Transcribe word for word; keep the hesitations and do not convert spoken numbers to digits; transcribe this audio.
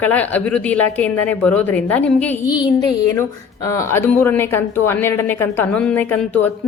ಅಭಿವೃದ್ಧಿ ಇಲಾಖೆಯಿಂದನೇ ಬರೋದ್ರಿಂದ ನಿಮಗೆ ಈ ಹಿಂದೆ ಏನು ಹದಿಮೂರನೇ ಕಂತು, ಹನ್ನೆರಡನೇ ಕಂತು, ಹನ್ನೊಂದನೇ ಕಂತು, ಹತ್ತನೇ.